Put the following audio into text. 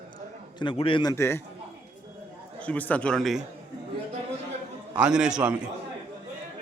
చిన్న గుడి ఏంటంటే చూపిస్తాను చూడండి. ఆంజనేయ స్వామి.